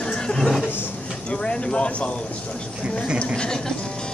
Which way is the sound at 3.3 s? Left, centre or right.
Centre.